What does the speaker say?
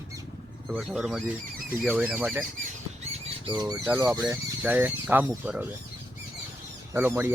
સવાર સવારમાં જે ઉઠી ગયા હોય એના માટે. તો ચાલો, આપણે જઈએ કામ ઉપર હવે. ચાલો, મળીએ.